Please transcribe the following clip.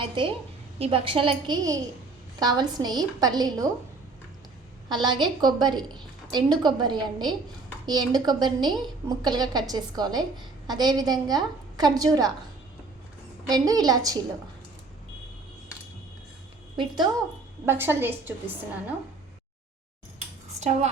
అయితే ఈ భక్షాలకి కావాల్సినవి పల్లీలు, అలాగే కొబ్బరి, ఎండు కొబ్బరి అండి. ఈ ఎండు కొబ్బరిని ముక్కలుగా కట్ చేసుకోవాలి. అదేవిధంగా ఖర్జూరా, 2 ఇలాచీలు. వీటితో భక్షాలు చేసి చూపిస్తున్నాను. స్టవ్.